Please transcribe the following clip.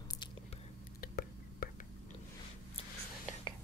Perfect, perfect, perfect. Excellent, okay.